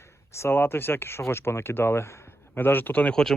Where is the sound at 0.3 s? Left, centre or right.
Left.